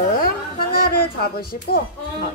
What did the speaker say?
하나를 잡으시고.